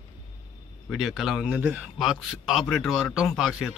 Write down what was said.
Video கிளம்புங்க. Box operator வரட்டும், box ஏற்றுவோம்.